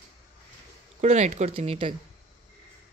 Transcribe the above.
ಕೂಡ ನಾನು ಇಟ್ಕೊಡ್ತೀನಿ ನೀಟಾಗಿ.